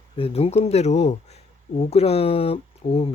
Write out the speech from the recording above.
그래서 눈금대로 5g, 5